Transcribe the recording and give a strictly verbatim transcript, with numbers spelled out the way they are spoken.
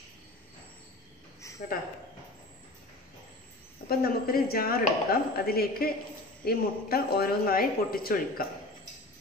കേട്ടോ. അപ്പം നമുക്കൊരു ജാർ എടുക്കാം. അതിലേക്ക് ഈ മുട്ട ഓരോന്നായി പൊട്ടിച്ചൊഴിക്കാം.